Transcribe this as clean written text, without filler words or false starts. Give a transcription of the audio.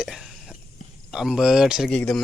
आंबट सारखी एकदम.